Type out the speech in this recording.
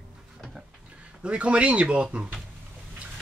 Når vi kommer inn i båten,